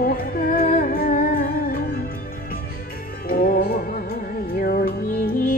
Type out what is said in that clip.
何？我有一。